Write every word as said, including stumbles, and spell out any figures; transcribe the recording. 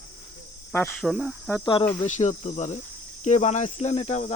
পাঁচশো না, হয়তো আরও বেশি হতে পারে। কে বানাইছিলেন এটা?